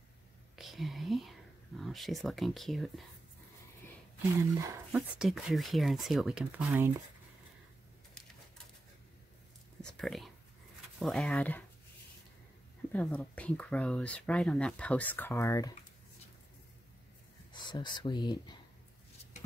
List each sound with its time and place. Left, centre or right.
0.6 s speech: centre
4.6 s speech: centre
9.8 s a sound: centre
11.0 s speech: centre
12.9 s speech: centre
17.5 s speech: centre